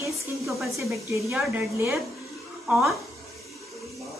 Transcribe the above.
Skin के ऊपर से bacteria, dead layer और।